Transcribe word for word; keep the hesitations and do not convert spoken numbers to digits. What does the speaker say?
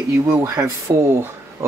You will have four.